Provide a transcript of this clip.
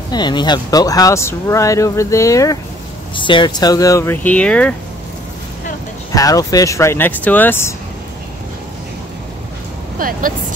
And you have Boathouse right over there. Saratoga over here. Paddlefish. Paddlefish right next to us. But let's